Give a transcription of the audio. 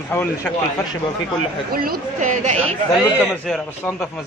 نحاول نشكل فرش يبقى فيه كل حاجة. واللوت ده إيه؟ ده اللوت ده مزارع، بس انضف.